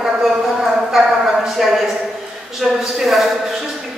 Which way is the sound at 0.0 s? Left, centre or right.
Centre.